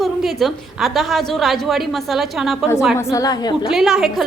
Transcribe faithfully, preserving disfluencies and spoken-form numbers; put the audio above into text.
करून घ्यायचं. आता हा जो राजवाडी मसाला छान आपण हा जो वाटणं मसाला आहे आपला, कुटलेला आहे.